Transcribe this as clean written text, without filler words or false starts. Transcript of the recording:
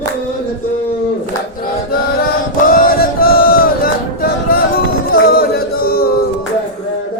बोलतो. चक्रधर बोलतो, दत्त प्रभू बोलतो. चक्रधर.